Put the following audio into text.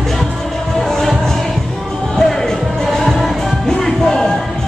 Hey, here we go.